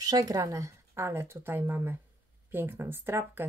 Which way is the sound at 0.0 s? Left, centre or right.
Right.